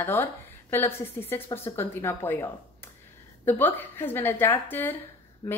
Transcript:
Phillips 66 por su continuo apoyo. The book has been adapted.